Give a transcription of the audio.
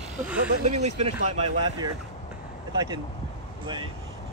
Let me at least finish my lap here, if I can. Wait.